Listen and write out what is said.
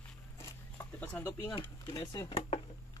Kita pasang topping lah, macam biasa.